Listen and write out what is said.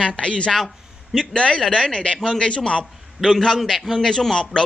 Tại vì sao? Nhất đế là đế này đẹp hơn cây số 1, đường thân đẹp hơn cây số 1, độ.